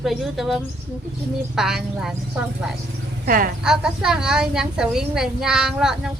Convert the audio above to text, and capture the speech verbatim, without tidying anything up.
ไปอยู่แต่ว่ามันก็จะมีปลาหวานความฝัน ค่ะ เอากระสังเอาหยังสวิงเลยยางเลาะน้ำ